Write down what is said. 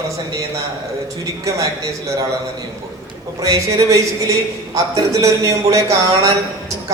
Present ചെയ്യുന്ന ചുരുക്കം ആക്ടേഴ്സിൽ ഒരാളാണ് നിവിൻ പോളി. അപ്പോൾ പ്രേക്ഷകർ ബേസിക്കലി അത്തരത്തിലൊരു നിവിൻ പോളിയെ കാണാൻ.